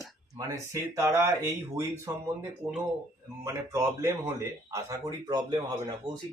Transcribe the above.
মানে তারা এই হুইল সম্বন্ধে কোনো মানে প্রবলেম হলে, আশা করি প্রবলেম হবে না। কৌশিক।